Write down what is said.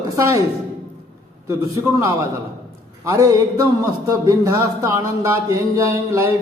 कसा आहेस? तर दुसरीकडून आवाज आला, अरे एकदम मस्त, बिनधास्त, आनंदात, एन्जॉईंग लाईफ.